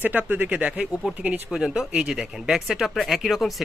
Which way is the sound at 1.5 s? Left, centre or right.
Centre.